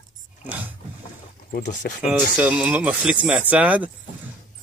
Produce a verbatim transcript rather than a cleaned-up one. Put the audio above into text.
הוא עושה פלוץ. מפליץ מהצד.